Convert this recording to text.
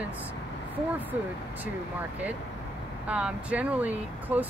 For food to market, generally closer.